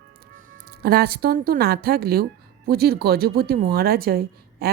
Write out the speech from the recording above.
রাজতন্ত্র না থাকলেও পুরীর গজপতি মহারাজাই।